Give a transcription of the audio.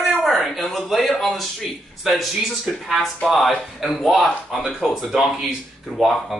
They were wearing, and would lay it on the street so that Jesus could pass by and walk on the coats. The donkeys could walk on.